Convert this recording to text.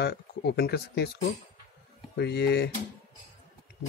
Open कर सकते हैं इसको। और ये।